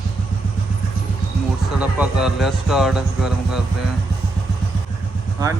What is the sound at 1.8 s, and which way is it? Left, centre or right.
Speech, centre.